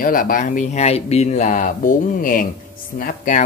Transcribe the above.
Nhớ là 32, pin là 4000, snap cao.